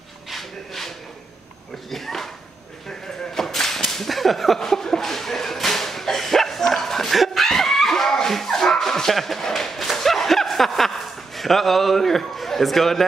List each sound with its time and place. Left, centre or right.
0.3 s a sound: centre
1.9 s speech: centre
3.3 s whip: centre